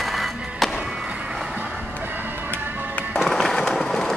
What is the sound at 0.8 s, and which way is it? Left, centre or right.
Skateboard, centre.